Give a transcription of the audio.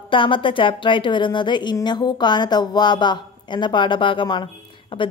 10-ാമത്തെ ചാപ്റ്ററായിട്ട് വരുന്നത് ഇന്നഹു കാന തവ്വാബ എന്ന പാഠഭാഗമാണ്. അപ്പോൾ.